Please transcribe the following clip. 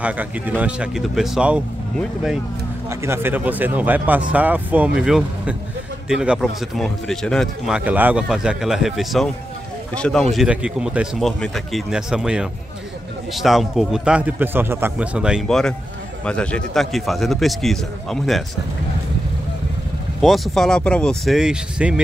Barraca aqui de lanche aqui do pessoal. Muito bem. Aqui na feira você não vai passar fome, viu? Tem lugar para você tomar um refrigerante, tomar aquela água, fazer aquela refeição. Deixa eu dar um giro aqui como tá esse movimento aqui nessa manhã. Está um pouco tarde, o pessoal já está começando a ir embora, mas a gente está aqui fazendo pesquisa. Vamos nessa. Posso falar para vocês sem medo.